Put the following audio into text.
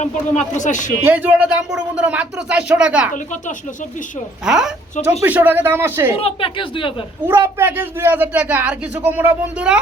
দাম পড়বে মাত্র 400। এই জোড়াটার দাম পড়বে বন্ধুরা মাত্র 400 টাকা। তাহলে কত আসলো? 2400। হ্যাঁ, 2400 টাকা দাম আসে। পুরো প্যাকেজ 2000। পুরো প্যাকেজ 2000 টাকা। আর কিছু কমরা বন্ধুরা।